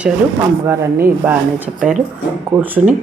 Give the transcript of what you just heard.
మా అమ్మగారు అన్నీ బాగానే చెప్పారు కూర్చుని.